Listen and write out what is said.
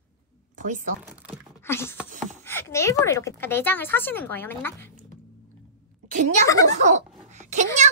더 있어. 근데 일부러 이렇게 내장을 사시는 거예요, 맨날? 겠냐고! 겠냐고!